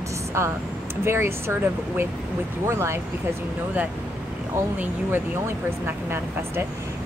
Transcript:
very assertive with your life, because you know that only you are the only person that can manifest it.